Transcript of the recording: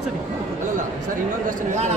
ಅಲ್ಲಲ್ಲ ಸರ್, ಇನ್ನೊಂದಷ್ಟು.